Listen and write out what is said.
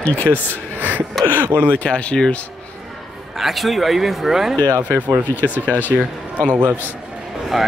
You kiss one of the cashiers. Actually, are you being for real right now? Yeah, I'll pay for it if you kiss the cashier on the lips. All right.